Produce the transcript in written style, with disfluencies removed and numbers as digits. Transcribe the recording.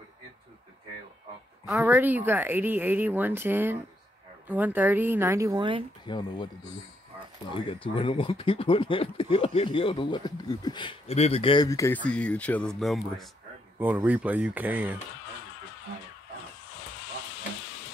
Already you got 80, 80, 110, 130, 91. He don't know what to do. Like, we got 201 people in that building. He don't know what to do. And in the game, you can't see each other's numbers. But on the replay, you can.